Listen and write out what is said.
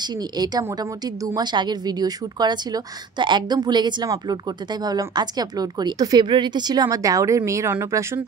আসিনি। এটা মোটামুটি 2 মাস আগের ভিডিও শ্যুট করা ছিল, তো একদম ভুলে গেছিলাম আপলোড করতে, তাই ভাবলাম আজকে আপলোড করি। তো ফেব্রুয়ারিতে ছিল আমার দেওরের মেয়ের অন্নপ্রাশন।